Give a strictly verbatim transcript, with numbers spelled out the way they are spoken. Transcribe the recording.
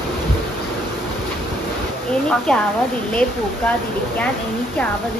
എനിക്കാവതില്ലേ പൂക്കാതിരിക്കാൻ, എനിക്കാവതി.